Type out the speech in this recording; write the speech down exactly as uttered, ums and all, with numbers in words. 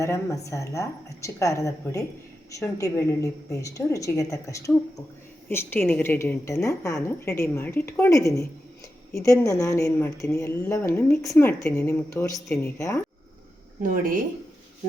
ಗರಂ ಮಸಾಲ, ಅಚ್ಚ ಖಾರದ ಪುಡಿ, ಶುಂಠಿ ಬೆಳ್ಳುಳ್ಳಿ ಪೇಸ್ಟು, ರುಚಿಗೆ ತಕ್ಕಷ್ಟು ಉಪ್ಪು. ಇಷ್ಟು ಇಂಗ್ರೀಡಿಯೆಂಟನ್ನು ನಾನು ರೆಡಿ ಮಾಡಿ ಇಟ್ಕೊಂಡಿದ್ದೀನಿ. ಇದನ್ನು ನಾನೇನು ಮಾಡ್ತೀನಿ, ಎಲ್ಲವನ್ನು ಮಿಕ್ಸ್ ಮಾಡ್ತೀನಿ, ನಿಮಗೆ ತೋರಿಸ್ತೀನಿ ಈಗ ನೋಡಿ.